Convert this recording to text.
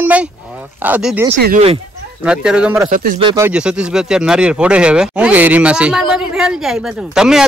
ભાઈ આ દેશી જોઈ. અને અત્યારે તો અમારા સતીશભાઈ પાવી જાય. સતીશભાઈ અત્યારે નારિયેળ ફોડે છે. હવે હું કે રીમાસી તમે?